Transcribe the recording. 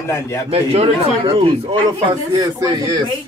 Majority rules. All of us here say yes.